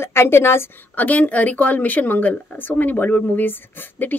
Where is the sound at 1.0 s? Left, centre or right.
Left.